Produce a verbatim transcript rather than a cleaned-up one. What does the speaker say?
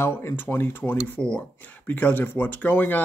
In twenty twenty-four. Because if what's going on